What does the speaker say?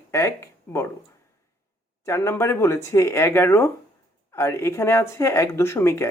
1 বড়। 4 নম্বরে বলেছে 11 আর এখানে আছে 1.1।